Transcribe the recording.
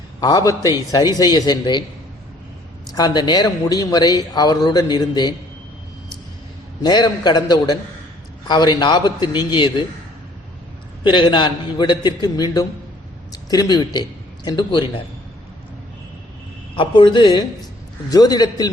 ஆபத்தை சரி செய்ய சென்றேன். அந்த நேரம் முடியும் வரை அவர்களுடன் இருந்தேன். நேரம் கடந்தவுடன் அவரின் ஆபத்து நீங்கியது. பிறகு நான் இவ்விடத்திற்கு மீண்டும் திரும்பிவிட்டேன் என்று கூறினார். அப்பொழுது ஜோதிடத்தில்